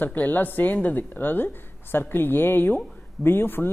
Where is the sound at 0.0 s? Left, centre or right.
Left.